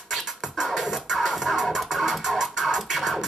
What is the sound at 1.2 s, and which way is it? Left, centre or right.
Scratching, centre.